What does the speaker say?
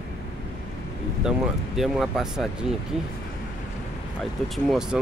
E demos uma passadinha aqui. Aí tô te mostrando.